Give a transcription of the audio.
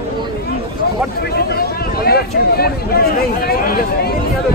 God, but you actually call it with his name. And there's many other.